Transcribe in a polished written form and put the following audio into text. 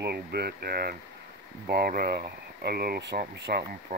Little bit and bought a little something something.